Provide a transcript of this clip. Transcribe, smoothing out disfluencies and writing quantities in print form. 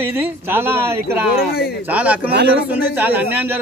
ఇది చాలా ఇక్కడ చాలా అక్రమం జరుగుతుంది, చాలా అన్యాయం జరుగుతుంది.